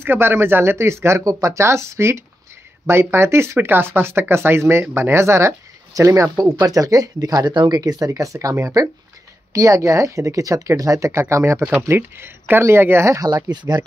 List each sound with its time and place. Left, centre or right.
0.0 s speech: right
6.6 s speech: right
11.6 s speech: right
13.1 s speech: right
13.7 s speech: right